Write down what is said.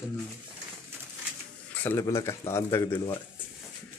خلي بالك إحنا عندك دلوقتي.